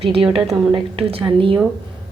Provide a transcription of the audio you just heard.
ভিডিওটা তোমরা একটু জানিও।